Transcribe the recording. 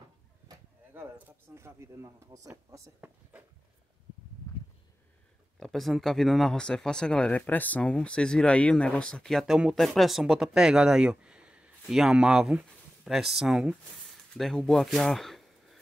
É, galera, tá pensando que a vida na roça é fácil? Tá pensando que a vida na roça é fácil, galera? É pressão, viu? Vocês viram aí o negócio aqui, até o motor é pressão, bota pegada aí, ó. Yamaha, viu? Pressão, viu? Derrubou aqui a...